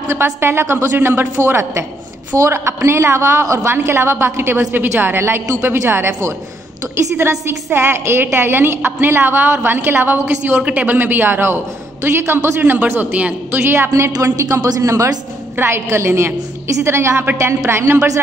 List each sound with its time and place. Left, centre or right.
0.1 s a woman's voice: right
10.6 s a woman's voice: right
14.2 s speech: right
15.5 s a woman's voice: right